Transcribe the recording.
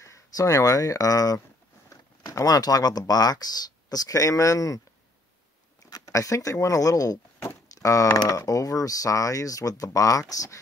So anyway, I want to talk about the box. This came in, I think they went a little oversized with the box.